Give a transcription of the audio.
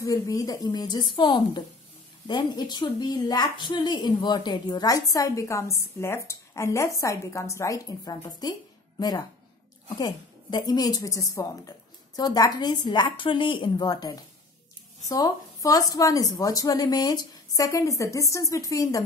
Will be the image is formed. Then it should be laterally inverted. Your right side becomes left and left side becomes right in front of the mirror. Okay, the image which is formed. So that is laterally inverted. So first one is virtual image. Second is the distance between the